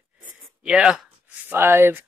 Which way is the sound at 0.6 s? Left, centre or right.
Centre.